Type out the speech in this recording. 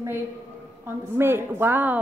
Made on the side. Wow.